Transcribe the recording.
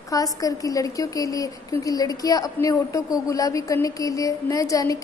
खास कर की लड़कियों के लिए, क्योंकि लड़कियां अपने होठों को गुलाबी करने के लिए न जाने।